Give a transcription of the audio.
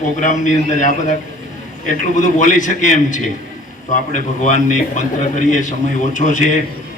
પ્રોગ્રામની અંદર આ બધા એટલું બધું બોલી શકે એમ છે, તો આપણે ભગવાનને એક મંત્ર કરીએ. સમય ઓછો છે.